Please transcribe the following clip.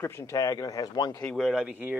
Description tag, and it has one keyword over here.